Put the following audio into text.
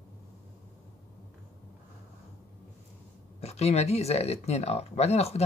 القيمة دي زائد 2 R، وبعدين اخدها.